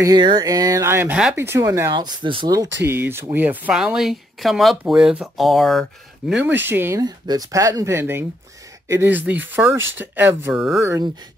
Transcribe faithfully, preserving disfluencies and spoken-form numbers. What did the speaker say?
Here, and I am happy to announce this little tease. We have finally come up with our new machine that's patent pending. It is the first ever, and